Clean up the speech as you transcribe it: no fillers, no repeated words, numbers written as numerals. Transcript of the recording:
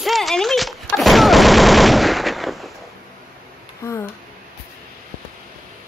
Is that an enemy? Huh.